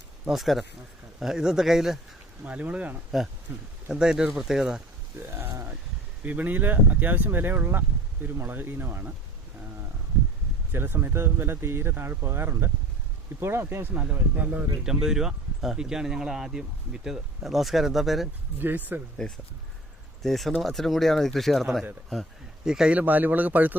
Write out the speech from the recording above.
നമസ്കാരം. ഇതെന്താ കയ്യിൽ? മാലിമുളകാണ്. എന്താ ഇതിന്റെ ഒരു പ്രത്യേകത? വിപണിയിൽ അത്യാവശ്യം വിലയുള്ള ഒരു മുളക് ഇനമാണ്. ചില സമയത്ത് വില തീരെ താഴെ പോകാറുണ്ട്. ഇപ്പോഴും അത്യാവശ്യം നല്ല വില, 150 രൂപയ്ക്കാണ് ഞങ്ങൾ ആദ്യം വിറ്റത്. നമസ്കാരം, എന്താ പേര്? ജെയ്സൺ. ജെയ്സൺ. ജെയ്സണും അച്ഛനും കൂടിയാണ് ഈ കൃഷി നടത്തണേ. അതെ. ഈ കയ്യിൽ മാലിമുളക് പഴുത്ത്.